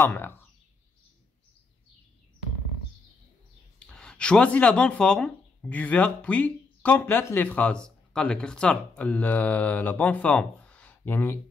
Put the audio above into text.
Mère. Choisis la bonne forme du verbe puis complète les phrases. قال لك اختار la bonne forme، يعني.